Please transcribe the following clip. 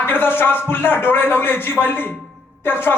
अखेरचा श्वास फुलला, डोळे लावले, जीभ हलली. त्या श्वास.